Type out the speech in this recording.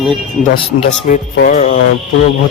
10 minute পর পুরো।